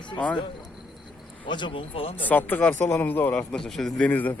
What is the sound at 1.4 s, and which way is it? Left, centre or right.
Speech, left.